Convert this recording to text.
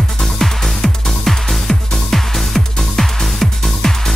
(no speech)